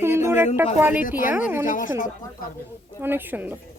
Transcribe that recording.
সুন্দর একটা কোয়ালিটি, হ্যাঁ, অনেক সুন্দর, অনেক সুন্দর।